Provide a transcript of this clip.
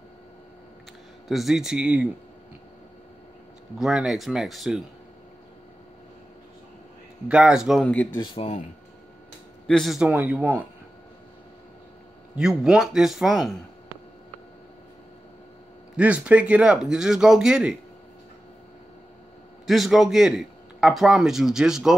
The ZTE GrandX Max 2. Guys, go and get this phone. This is the one you want. You want this phone. Just pick it up. Just go get it. Just go get it. I promise you, just go.